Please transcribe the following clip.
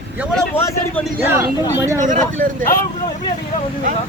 எவ்வளவு மோசடி பண்ணுவீங்க நகராட்சியில இருந்து. எப்படி நீங்க வந்துருவீங்களா?